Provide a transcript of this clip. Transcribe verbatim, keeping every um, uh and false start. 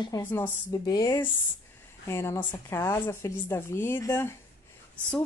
Com os nossos bebês, é, na nossa casa, feliz da vida. Super.